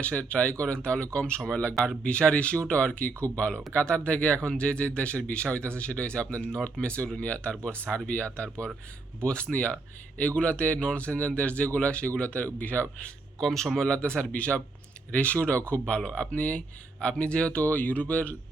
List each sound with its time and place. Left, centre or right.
0.0 s speech: left
13.4 s a man's voice: centre
13.9 s speech: left
17.6 s speech: left